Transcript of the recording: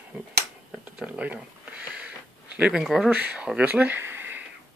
Got to turn the light on. Sleeping quarters, obviously.